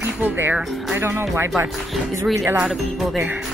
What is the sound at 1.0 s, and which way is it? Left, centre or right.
Speech, right.